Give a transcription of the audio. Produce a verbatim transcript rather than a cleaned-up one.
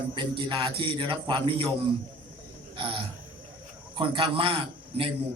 เป็นกีฬาที่ได้รับความนิยม ค่อนข้างมากในหมู่